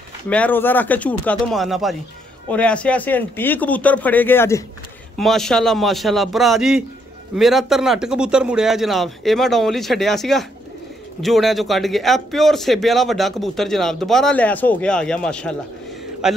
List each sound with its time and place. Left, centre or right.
0.3 s a man's voice: centre